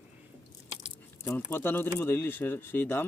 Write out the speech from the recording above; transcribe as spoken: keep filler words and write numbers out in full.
যেমন পদ্মা নদীর মধ্যে ইলিশের সেই দাম।